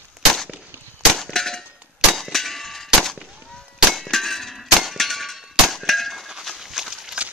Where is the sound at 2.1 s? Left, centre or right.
Centre.